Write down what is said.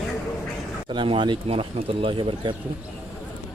আসসালামু আলাইকুম রহমতুল্লাহ বরকাত।